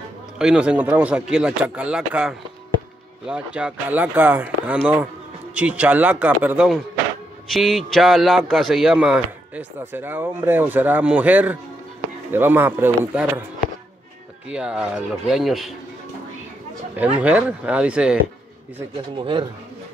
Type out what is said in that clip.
Hoy nos encontramos aquí en la Chacalaca. La Chacalaca, ah no, Chichalaca, perdón. Chichalaca se llama. Esta será hombre o será mujer. Le vamos a preguntar aquí a los dueños. ¿Es mujer? Ah, dice que es mujer.